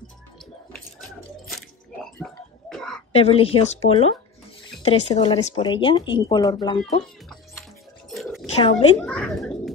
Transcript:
Beverly Hills Polo, $13 por ella en color blanco. Calvin.